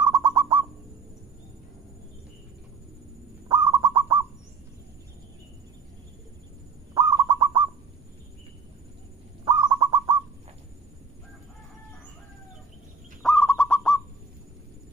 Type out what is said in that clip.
(no speech)